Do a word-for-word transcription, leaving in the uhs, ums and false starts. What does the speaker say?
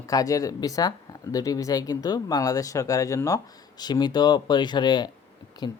কাজের ভিসা। দুটি ভিসাই কিন্তু বাংলাদেশ সরকারের জন্য সীমিত পরিসরে কিন্তু।